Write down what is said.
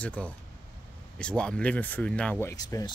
Ago. It's what I'm living through now, what experience.